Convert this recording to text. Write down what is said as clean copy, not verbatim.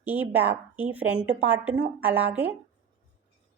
ఈ ఫ్రంట్ పార్ట్ను అలాగే.